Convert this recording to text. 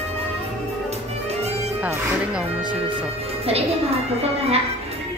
あ、これが面白そう。それではここから。